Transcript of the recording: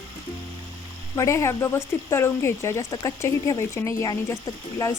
वड्या ह्या व्यवस्थित तळून घ्यायच्या, जास्त कच्च्याही ठेवायच्या नाही आणि जास्त लाल.